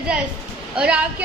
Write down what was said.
और आपके।